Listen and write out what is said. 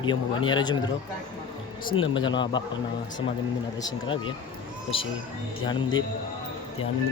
વિડીયોમાં બન્યા રહેજો મિત્રો. સુંદર મજાના બાપાના સમાધિ મંદિરના દર્શન કરાવીએ. પછી ધ્યાન મંદિર. ધ્યાન.